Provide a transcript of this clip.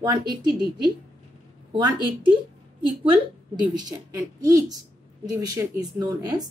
180 degree, 180 equal division, and each division is known as